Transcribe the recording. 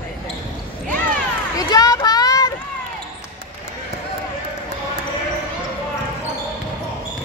Good job, Hud!